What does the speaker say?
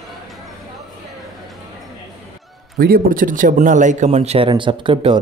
Video பிடிச்சிருந்துச்சி அப்படின்னா like, comment, share and subscribe to our.